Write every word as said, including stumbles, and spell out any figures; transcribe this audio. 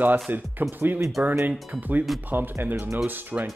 Exhausted, completely burning, completely pumped, and there's no strength.